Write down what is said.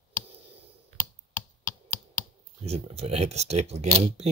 If I hit the staple again,